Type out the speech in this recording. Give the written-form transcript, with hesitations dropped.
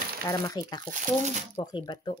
Para makita ko kung okay ba to.